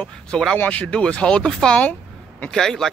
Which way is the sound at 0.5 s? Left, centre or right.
Left.